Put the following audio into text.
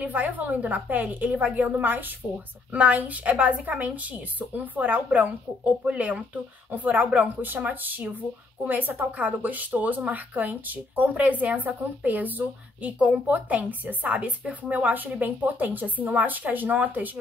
Ele vai evoluindo na pele, ele vai ganhando mais força. Mas é basicamente isso, um floral branco opulento, um floral branco chamativo, com esse atalcado gostoso, marcante, com presença, com peso e com potência, sabe? Esse perfume eu acho ele bem potente, assim, eu acho que as notas,